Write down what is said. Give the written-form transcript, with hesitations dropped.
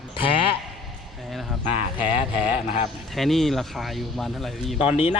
แท้ แท้นะครับ แท้แท้นะครับ แท้นี่ราคาอยู่ประมาณเท่าไหร่พี่ ตอนนี้